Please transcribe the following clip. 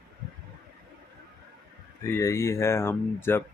तो यही है, हम जब।